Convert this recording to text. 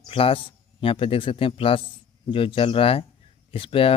Flash, यहाँ पे देख सकते हैं फ्लैश जो जल रहा है, इस पर।